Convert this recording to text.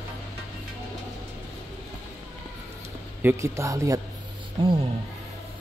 Yuk kita lihat.